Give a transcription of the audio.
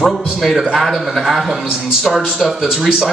Ropes made of atom and atoms and starch stuff that's recycled.